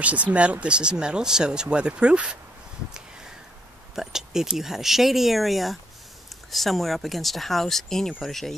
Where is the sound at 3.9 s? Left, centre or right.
Centre.